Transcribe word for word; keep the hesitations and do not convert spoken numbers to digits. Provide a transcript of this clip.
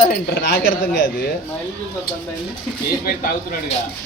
ఏంట్రా, నాకు అర్థం కాదు. చేసి పెట్టి తాగుతున్నాడుగా.